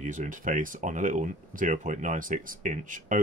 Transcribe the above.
User interface on a little 0.96 inch